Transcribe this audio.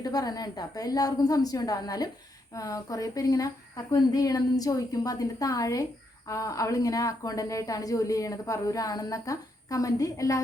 പറയണ കേട്ടോ. അപ്പോൾ എല്ലാവർക്കും സംശയം ഉണ്ടാവും. എന്നാലും കുറേ പേരിങ്ങനെ തക്കു എന്ത് ചെയ്യണമെന്ന് ചോദിക്കുമ്പോൾ അതിന്റെ താഴെ അവളിങ്ങനെ അക്കൗണ്ടന്റായിട്ടാണ് ജോലി ചെയ്യണത്, പറവൂരാണെന്നൊക്കെ കമൻറ്റ് എല്ലാവരും.